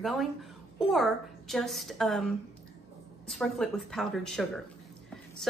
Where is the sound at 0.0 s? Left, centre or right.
Centre.